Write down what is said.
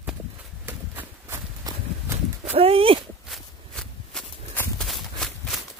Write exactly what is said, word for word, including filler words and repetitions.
เอ้ย